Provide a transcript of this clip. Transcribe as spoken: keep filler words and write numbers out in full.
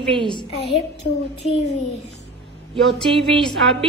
Vs. I have two T Vs. Your T Vs are